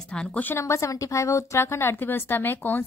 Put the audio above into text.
स्थान। Question number 75 है, उत्तराखंड अर्थव्यवस्था में कौन